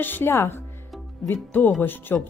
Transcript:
Шлях від того, щоб